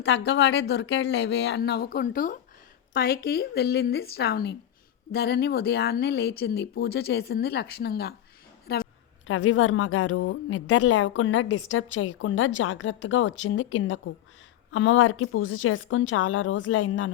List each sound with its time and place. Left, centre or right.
0.0 s a woman's voice: left